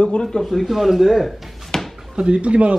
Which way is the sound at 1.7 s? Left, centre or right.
Centre.